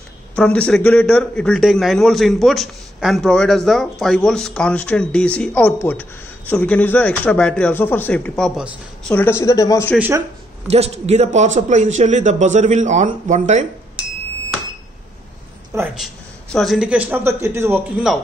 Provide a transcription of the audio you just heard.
From this regulator, it will take 9 volts inputs and provide us the 5 volts constant DC output. So we can use the extra battery also for safety purpose. So let us see the demonstration. Just give the power supply initially, the buzzer will on one time. Right. So as indication of the kit is working now.